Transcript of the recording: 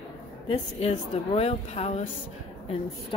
This is the Royal Palace in